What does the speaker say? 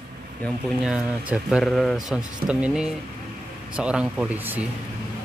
Yang punya Jabar Sound System ini seorang polisi.